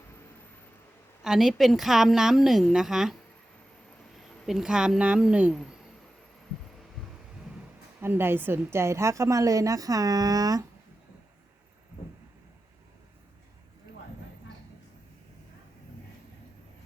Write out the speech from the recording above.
อันนี้เป็นคามน้ำหนึ่งนะคะ เป็นคามน้ำหนึ่ง ท่านใดสนใจทักเข้ามาเลยนะคะ